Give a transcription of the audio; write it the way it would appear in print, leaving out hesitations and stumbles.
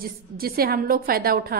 जिसे हम लोग फ़ायदा उठा।